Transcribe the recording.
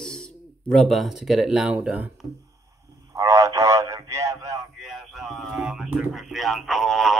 Rubber to get it louder. Alright, QSL, QSL, Mr. Christian.